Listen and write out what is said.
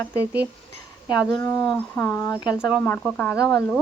ಆಗ್ತೈತಿ. ಯಾವುದೂ ಕೆಲಸಗಳು ಮಾಡ್ಕೋಕೆ ಆಗವಲ್ವು.